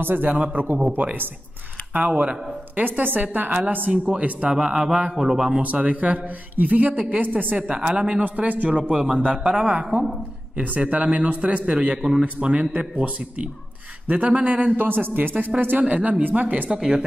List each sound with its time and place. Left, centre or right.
0.0 s a man's voice: right
2.0 s a man's voice: right
2.8 s a man's voice: right
4.6 s speech: centre
5.6 s a man's voice: right
7.5 s a man's voice: right
15.8 s a man's voice: right
16.7 s speech: centre